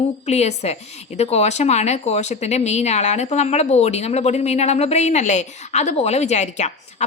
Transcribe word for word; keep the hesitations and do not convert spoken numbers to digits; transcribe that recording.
Nucleus. ഇത് കോശമാണ്, കോശത്തിൻ്റെ main ആളാണ്. ഇപ്പോൾ നമ്മളെ ബോഡി, നമ്മളെ ബോഡി മെയിൻ ആൾ നമ്മളെ ബ്രെയിൻ അല്ലേ, അതുപോലെ വിചാരിക്കാം.